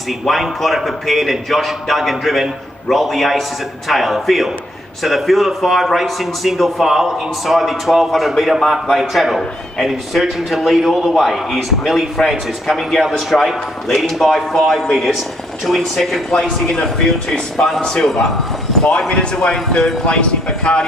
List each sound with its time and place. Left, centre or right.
0.2 s a man's voice: centre